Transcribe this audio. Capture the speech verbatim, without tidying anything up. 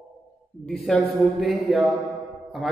the cells बोलते हैं या।